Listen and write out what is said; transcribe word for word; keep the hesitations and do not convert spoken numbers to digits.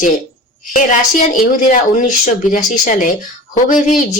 Russian ইহুদিরা উনিশশো বিরাশি সালে হোভেভি।